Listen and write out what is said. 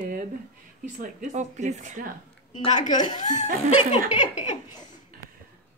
He's like, this is good stuff. Not good.